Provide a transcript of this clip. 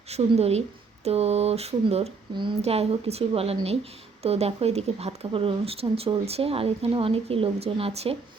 সুন্দরী, তো সুন্দর। যাই হোক, কিছুই বলার নেই। তো দেখো এদিকে ভাত কাপড়ের অনুষ্ঠান চলছে, আর এখানে অনেকই লোকজন আছে।